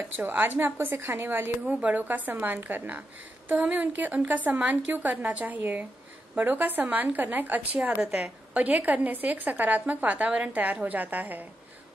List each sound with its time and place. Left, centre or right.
0.2 s a woman's voice: right
1.7 s a woman's voice: centre